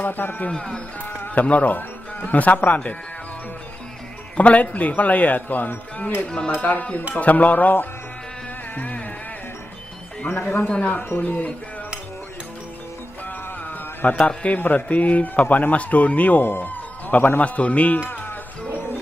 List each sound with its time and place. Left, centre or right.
0.0 s speech: left
4.4 s speech: left
6.2 s speech: centre; by 7.9 s left
8.7 s music: left
10.2 s speech: left
13.7 s speech: left
16.4 s a sound: left
17.4 s speech: left